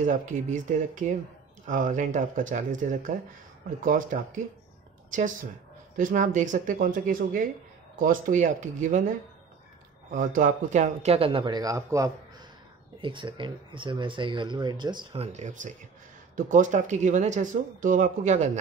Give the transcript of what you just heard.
आपकी 20 दे रखी है और रेंट आपका 40 दे रखा है और कॉस्ट आपकी 600 है। तो इसमें आप देख सकते हैं कौन सा केस हो गया ये, कॉस्ट तो ये आपकी गिवन है और तो आपको क्या क्या करना पड़ेगा आपको, आप एक सेकेंड इसे मैं सही कर लूँ एडजस्ट, हाँ जी अब सही है। तो कॉस्ट आपकी गिवन है 600, तो अब आपको क्या करना है।